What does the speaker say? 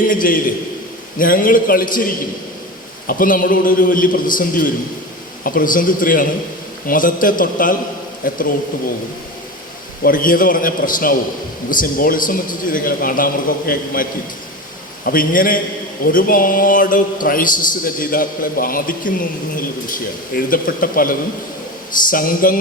ജയില് ഞങ്ങൾ കളിച്ചിരിക്കും. അപ്പം നമ്മുടെ കൂടെ ഒരു വലിയ പ്രതിസന്ധി വരും. ആ പ്രതിസന്ധി ഇത്രയാണ്: മതത്തെ തൊട്ടാൽ എത്ര വോട്ട് പോകും, വർഗീയത പറഞ്ഞാൽ പ്രശ്നമാവും. നമുക്ക് സിംബോളിസം വെച്ച് ചെയ്തെങ്കിലും കാണ്ടാമൃഗമൊക്കെ ആക്കി മാറ്റിയിട്ട്. അപ്പം ഇങ്ങനെ ഒരുപാട് ക്രൈസിസ് രചയിതാക്കളെ ബാധിക്കുന്നുണ്ട് എന്നുള്ളൊരു വിഷയമാണ്. എഴുതപ്പെട്ട പലതും സംഘങ്ങൾ.